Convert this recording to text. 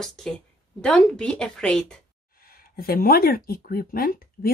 Don't be afraid. The modern equipment will